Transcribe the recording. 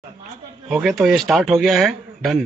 Okay, तो ये start हो गया है, डन।